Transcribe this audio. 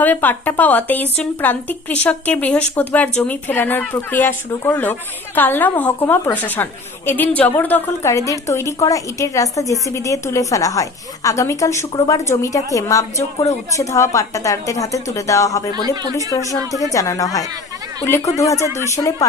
পাট্টা পাওয়া 23 জন প্রান্তিক কৃষককে বৃহস্পতিবার জমি ফেরানোর প্রক্রিয়া শুরু করল কালনা মহকুমা প্রশাসন। এদিন জবরদখলকারীদের তৈরি করা ইটের রাস্তা জেসিবি দিয়ে তুলে ফেলা হয়। আগামীকাল শুক্রবার জমিটাকে মাপযোগ করে উচ্ছেদ হওয়া পাট্টাদারদের হাতে তুলে দেওয়া হবে বলে পুলিশ প্রশাসন থেকে জানানো হয়। উল্লেখ্য, 2002 সালে।